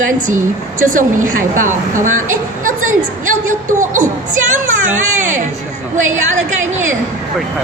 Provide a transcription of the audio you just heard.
专辑就送你海报，好吗？哎，要多哦，加码哎，尾牙的概念。